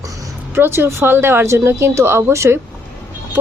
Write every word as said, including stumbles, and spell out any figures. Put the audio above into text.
প্রচুর ফল দেওয়ার জন্য কিন্তু অবশ্যই।